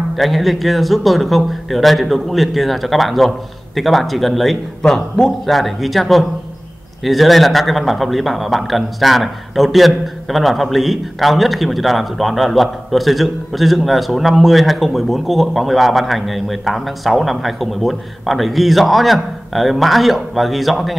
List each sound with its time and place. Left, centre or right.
0.1 s speech: centre
4.8 s a man's voice: centre
5.5 s speech: centre